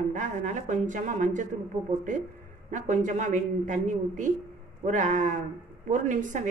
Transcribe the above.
அதனால் கொஞ்சமாக மஞ்சத்தூள் உப்பு போட்டு நான் கொஞ்சமாக தண்ணி ஊற்றி ஒரு நிமிஷம்.